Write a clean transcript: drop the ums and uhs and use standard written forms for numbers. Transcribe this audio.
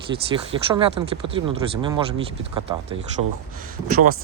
Цих, якщо вм'ятинки потрібно, друзі, ми можемо їх підкатати. Якщо у вас